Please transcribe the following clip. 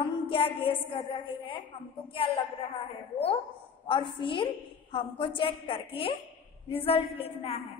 हम क्या गेस कर रहे हैं, हमको क्या लग रहा है वो, और फिर हमको चेक करके रिजल्ट लिखना है।